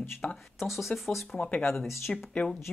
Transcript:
Tá? Então, se você fosse para uma pegada desse tipo, eu